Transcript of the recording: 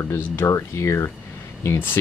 There's dirt here. You can see.